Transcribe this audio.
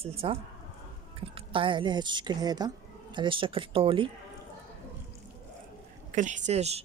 غسلتها كنقطعها على هذا الشكل هذا، على شكل طولي. كنحتاج.